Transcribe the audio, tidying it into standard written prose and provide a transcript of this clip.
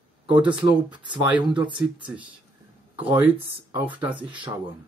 Gotteslob 270, Kreuz, auf das ich schaue.